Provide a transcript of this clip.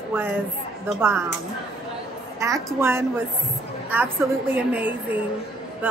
Was the bomb. Act one was absolutely amazing. The